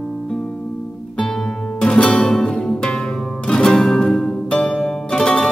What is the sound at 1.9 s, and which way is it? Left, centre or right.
Music, centre.